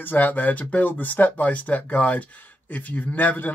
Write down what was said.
Out there to build the step-by-step guide if you've never done